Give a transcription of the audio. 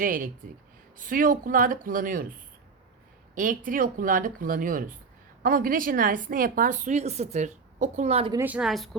Elektrik. Suyu okullarda kullanıyoruz. Elektriği okullarda kullanıyoruz. Ama güneş enerjisi ne yapar? Suyu ısıtır. Okullarda güneş enerjisi